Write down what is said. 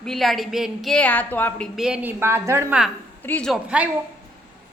બિલાડી બેન કે આ તો આપણી બેની બાંધણમાં ત્રીજો ફાવ્યો.